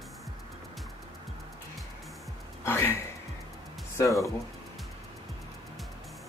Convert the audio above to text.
Okay, so.